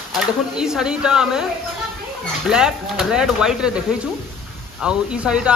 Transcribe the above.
ଆର୍ ଦେଖୁନ୍, ଇ ଶାଢ଼ୀଟା ଆମେ ବ୍ଲାକ୍, ରେଡ୍, ହ୍ୱାଇଟ୍‌ରେ ଦେଖେଇଛୁ। ଆଉ ଇ ଶାଢ଼ୀଟା।